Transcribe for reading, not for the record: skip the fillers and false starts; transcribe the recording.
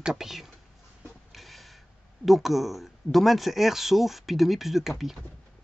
Kpi. Donc, domaine c'est R sauf pi demi plus 2 kpi.